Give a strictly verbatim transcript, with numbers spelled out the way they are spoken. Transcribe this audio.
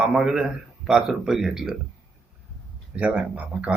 मामाकडं पाच रुपये घेतलं. विचारा मामा का.